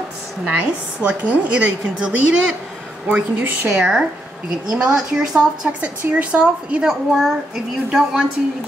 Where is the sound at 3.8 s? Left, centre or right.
Centre.